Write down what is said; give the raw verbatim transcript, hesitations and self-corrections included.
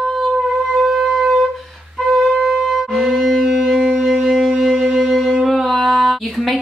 You can make